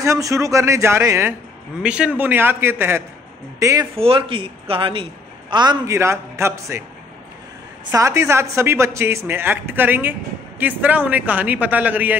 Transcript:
हम शुरू करने जा रहे हैं मिशन बुनियाद के तहत डे 4 की कहानी आम गिरा धप से। साथ ही साथ सभी बच्चे इसमें एक्ट करेंगे, किस तरह उन्हें कहानी पता लग रही है,